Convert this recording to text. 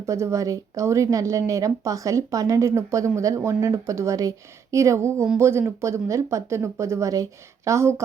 வரை. கௌரி நல்ல நேரம் பகல் 12:30 முதல் 1:30 வரை. இரவு 9:30 முதல் 10:30 வரை. ராகு.